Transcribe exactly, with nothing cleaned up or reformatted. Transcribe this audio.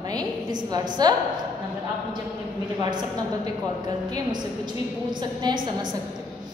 My this WhatsApp number. आप मुझे अपने मेरे व्हाट्सअप नंबर पे कॉल करके मुझसे कुछ भी पूछ सकते हैं, समझ सकते हैं।